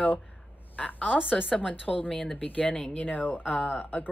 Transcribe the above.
Also someone told me in the beginning, you know, a